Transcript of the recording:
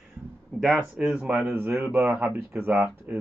Das ist meine Silber, habe ich gesagt,